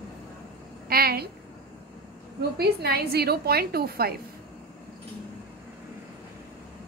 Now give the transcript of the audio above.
And rupees 90.25.